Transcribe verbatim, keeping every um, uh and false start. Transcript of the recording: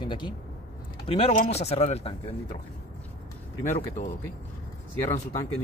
De aquí. Primero vamos a cerrar el tanque de nitrógeno. Primero que todo, ¿ok? Cierran su tanque de